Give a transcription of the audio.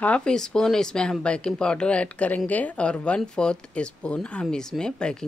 Half spoon इसमें हम baking powder add करेंगे और 1/4 स्पून हम इसमें बेकिंग।